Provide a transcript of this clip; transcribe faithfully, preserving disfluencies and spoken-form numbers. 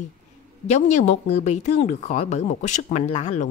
Giống như một người bị thương được khỏi bởi một cái sức mạnh lạ lùng.